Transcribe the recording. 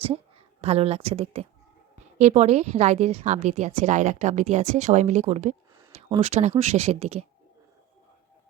ভালো লাগছে দেখতে। এরপরে রায়দের আবৃত্তি আছে, রায়ের একটা আবৃত্তি আছে, সবাই মিলে করবে। অনুষ্ঠান এখন শেষের দিকে।